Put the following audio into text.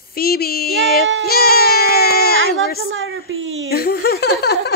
Phoebe. Yay! Yay! I love the letter B.